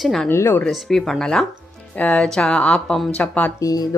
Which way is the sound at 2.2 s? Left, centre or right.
Centre.